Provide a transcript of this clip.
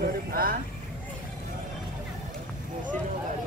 Ha?